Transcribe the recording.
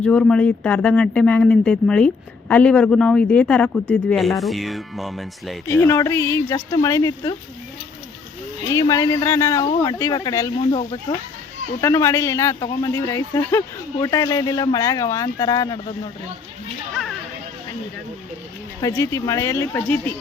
ಜೋರು ಮಳೆ ಇತ್ತು, ಅರ್ಧ ಗಂಟೆ ಮ್ಯಾಗ ನಿಂತೈತೆ ಮಳೆ. ಅಲ್ಲಿವರೆಗೂ ನಾವು ಇದೇ ಥರ ಕೂತಿದ್ವಿ ಎಲ್ಲರೂ. Few moments later. ಈಗ ನೋಡ್ರಿ, ಈಗ ಜಸ್ಟ್ ಮಳೆ ನಿಂತು. ಈ ಮಳೆ ನಿಂದ್ರ ನಾವು ಹೊಂಟೀವಿ ಆ ಕಡೆ, ಎಲ್ಲಿ ಮುಂದೆ ಹೋಗ್ಬೇಕು. ಊಟನೂ ಮಾಡಿಲ್ಲ, ಇನ್ನ ತೊಗೊಂಬಂದೀವಿ ರೈಸ್. ಊಟ ಎಲ್ಲ ಏನಿಲ್ಲ, ಮಳ್ಯಾಗ ಅವ ಅಂತರ ನಡ್ದದ್ ನೋಡ್ರಿ. ಫಜೀತಿ, ಮಳೆಯಲ್ಲಿ ಫಜೀತಿ.